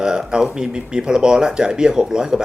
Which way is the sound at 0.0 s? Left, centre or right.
Centre.